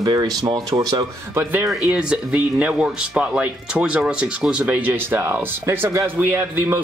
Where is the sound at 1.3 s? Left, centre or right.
Right.